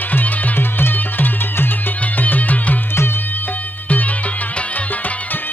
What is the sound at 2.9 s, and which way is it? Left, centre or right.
Music, left.